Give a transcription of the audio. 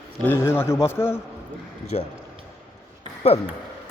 Jedziecie na kiełbaskę? Gdzie? Pewnie.